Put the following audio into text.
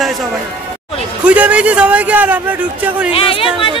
সবাই খুঁজে পেয়েছি সবাইকে, আর আমরা ঢুকছি এখন হিন্দুস্তান।